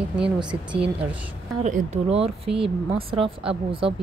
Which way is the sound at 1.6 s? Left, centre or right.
Right.